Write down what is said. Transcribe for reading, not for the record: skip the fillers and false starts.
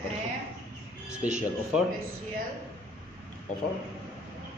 Special offer. Special. Offer.